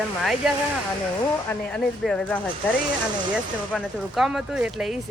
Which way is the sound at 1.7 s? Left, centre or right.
Centre.